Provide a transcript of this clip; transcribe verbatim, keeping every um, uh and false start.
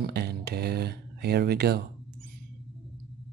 And uh, here we go.